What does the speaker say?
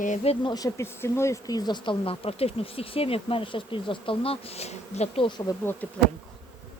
Видно, що під стіною стоїть заставна. Практично в всіх сім'ях в мене ще стоїть заставна для того, щоб було тепленько.